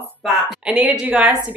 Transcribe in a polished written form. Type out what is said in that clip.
But I needed you guys to be